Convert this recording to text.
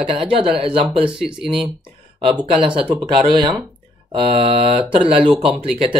Akan ajar dalam example 6 ini bukanlah satu perkara yang terlalu complicated.